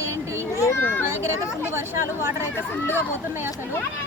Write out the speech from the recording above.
ఏంటి, మా దగ్గర అయితే ఫుల్ వర్షాలు, వాటర్ అయితే ఫుల్గా పోతున్నాయి అసలు.